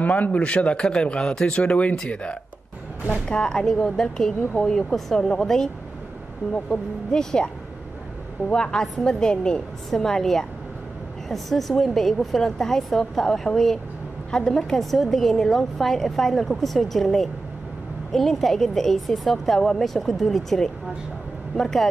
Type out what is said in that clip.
Dhammaan bulshada ka qayb qaadatay soo dhoweynteeda. Marka anigoo dalkaygii hooyo ku soo noqday, Muqdisho waa caasimadeennii Soomaaliya. Xusuus weyn bay igu filan tahay, sababta waxa weeye hadda markaan soo degaynay long finalka kusoo jirnay, ilintaa iga da-aysay, sababtaa waa meeshaan ku duuli jiray marka.